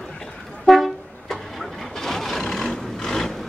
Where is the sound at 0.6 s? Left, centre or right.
Centre.